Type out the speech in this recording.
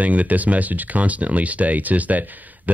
Thing that this message constantly states is that